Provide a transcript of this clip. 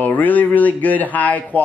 Really, really good high quality.